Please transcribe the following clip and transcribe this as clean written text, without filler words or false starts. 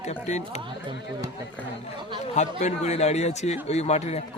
Captain half pant পরে দাঁড়িয়ে আছে ওই মাঠের এক।